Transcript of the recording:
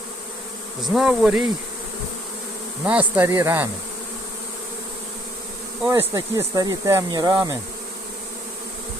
Знову рій на старі рами. Ось такі старі темні рами.